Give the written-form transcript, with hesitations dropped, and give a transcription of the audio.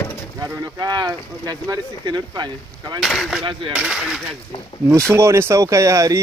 Ngarono ka lazima risike no rifanye. Kabani izo razo ya rifanye hazi. Nusu ngwaonesa ukaya hari.